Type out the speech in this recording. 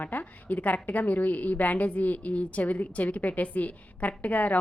ఇది కరెక్ట్గా మీరు ఈ బ్యాండేజీ ఈ చెవికి పెట్టేసి కరెక్ట్గా.